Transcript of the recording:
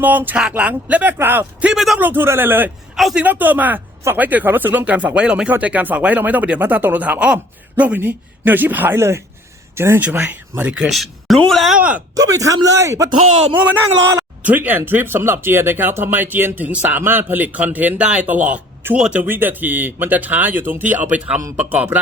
มองฉากหลังและ background ที่ไม่ต้องลงทุนอะไรเลย เอาสิ่งรอบตัวมาฝากไว้เกิดความรู้สึกร่วมกันฝากไว้เราไม่เข้าใจกันฝากไว้เราไม่ต้องไปเดือดมาตาตรงเราถามอ้อมโลกใบนี้เหนื่อยชิบหายเลย จะได้ใช่ไหมมาดิเคชรู้แล้วอ่ะก็ไปทำเลยปะโถมัวมานั่งรอ Trick and Trip สำหรับเจียนนะครับทำไมเจียนถึงสามารถผลิตคอนเทนต์ได้ตลอดชั่วจะวินาที มันจะช้าอยู่ตรงที่เอาไปทำประกอบร่าง